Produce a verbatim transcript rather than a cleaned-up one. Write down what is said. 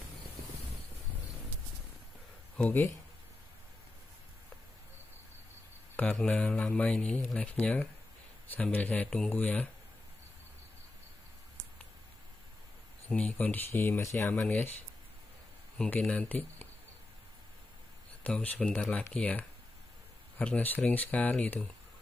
Oke, karena lama ini live-nya, sambil saya tunggu ya. Ini kondisi masih aman guys, mungkin nanti atau sebentar lagi ya, karena sering sekali itu.